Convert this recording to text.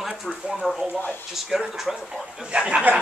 Have to reform her whole life. Just get her to the trailer park.